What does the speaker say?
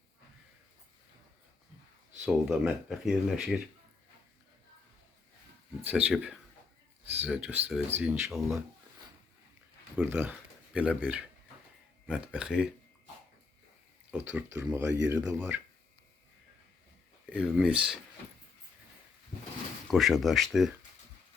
Solda mətbəx yerləşir. Çəkib sizə göstərəcəyik inşallah. Burada belə bir mətbəxi, oturub durmağa yeri də var. Evimiz qoşadaşdır.